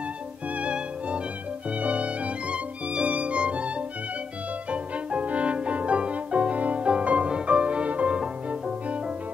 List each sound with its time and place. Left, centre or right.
0.6 s music: right